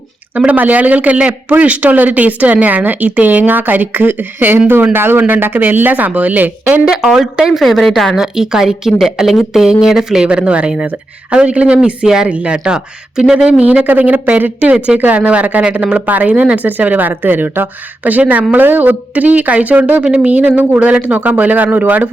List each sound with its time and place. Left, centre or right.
0.3 s speech: right
6.8 s a woman's voice: centre
8.1 s a woman's voice: centre
10.2 s speech: right
13.4 s speech: right
20.1 s speech: right